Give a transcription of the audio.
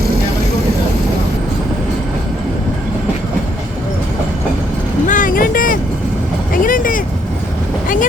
അമ്മ എങ്ങനെയുണ്ട്? എങ്ങനെയുണ്ട്? എങ്ങനെ?